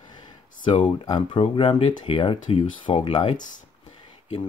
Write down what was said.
So I'm programmed it here to use fog lights. In